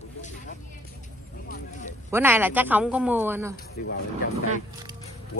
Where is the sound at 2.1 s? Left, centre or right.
Centre.